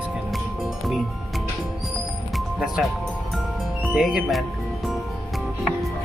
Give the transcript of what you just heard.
Kind of bean. Let's start. Take it, man.